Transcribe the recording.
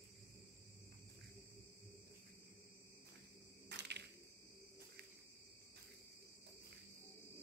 (no speech)